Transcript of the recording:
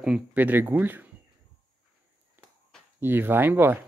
Com pedregulho. E vai embora.